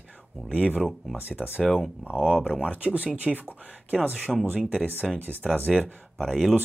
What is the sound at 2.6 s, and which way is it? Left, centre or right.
Speech, right.